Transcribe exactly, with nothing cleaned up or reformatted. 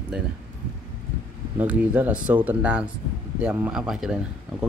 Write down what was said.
Đây này, nó ghi rất là sâu Tân Đan, tem mã vạch ở đây này, nó có.